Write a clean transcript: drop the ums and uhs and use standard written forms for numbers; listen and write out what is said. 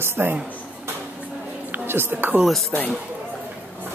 Thing. Just the coolest thing.